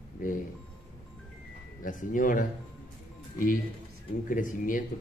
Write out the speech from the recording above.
De la señora y un crecimiento.